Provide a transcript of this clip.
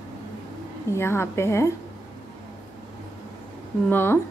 यहाँ पे है म।